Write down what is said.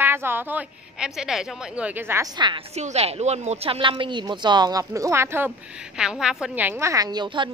3 giò thôi. Em sẽ để cho mọi người cái giá xả siêu rẻ luôn, 150.000 một giò ngọc nữ hoa thơm, hàng hoa phân nhánh và hàng nhiều thân.